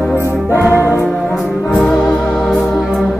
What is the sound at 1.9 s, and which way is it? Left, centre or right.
Music, centre.